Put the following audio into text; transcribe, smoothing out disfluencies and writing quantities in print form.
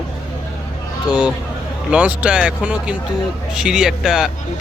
তো লঞ্চটা এখনও কিন্তু সিঁড়ি একটা।